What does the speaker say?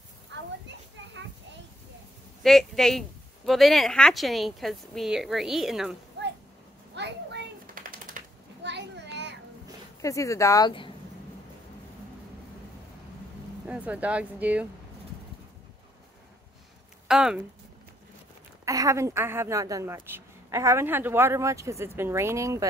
I wonder if they hatch eggs yet. They didn't hatch any because we were eating them. What? Why are you flying around? Because he's a dog. That's what dogs do. I have not done much. I haven't had to water much because it's been raining, but.